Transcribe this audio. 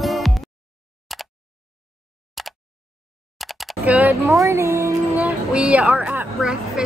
Good morning. We are at breakfast.